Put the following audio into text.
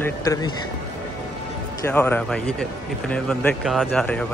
Literally क्या हो रहा है भाई, ये इतने बंदे कहाँ जा रहे हैं?